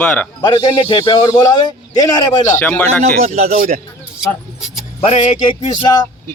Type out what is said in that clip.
बरं, त्यांनी ठेप्यावर बोलावे, देणार आहे बैला. 100%. 90ला जाऊ द्या. बरं, 1.21 ला.